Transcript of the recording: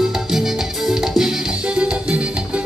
(no speech)